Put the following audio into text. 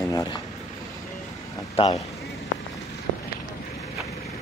Señores. Ahí está.